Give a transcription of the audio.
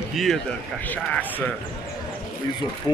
Bebida, cachaça, isopor.